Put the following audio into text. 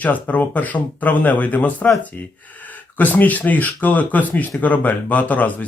Час першотравневої демонстрації космічний корабель багаторазовий.